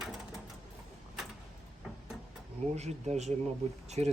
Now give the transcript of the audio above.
Може, даже, мабуть, через.